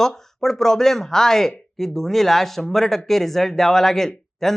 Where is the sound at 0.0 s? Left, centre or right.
Centre.